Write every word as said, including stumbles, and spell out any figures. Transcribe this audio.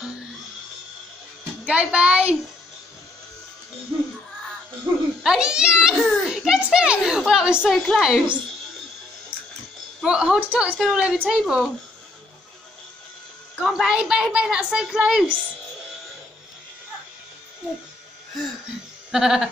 Go, babe! Oh, yes! Get it! Well, that was so close. Well, hold it up, it's going all over the table. Go on, babe, babe, babe, that's so close.